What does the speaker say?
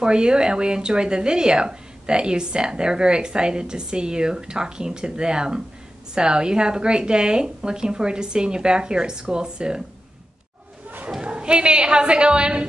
For you, and we enjoyed the video that you sent. They're very excited to see you talking to them. So you have a great day. Looking forward to seeing you back here at school soon. Hey Nate, how's it going?